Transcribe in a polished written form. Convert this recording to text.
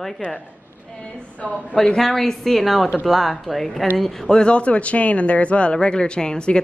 Like it. It's so cool. Well, you can't really see it now with the black, like, and then, oh, there's also a chain in there as well, a regular chain, so you get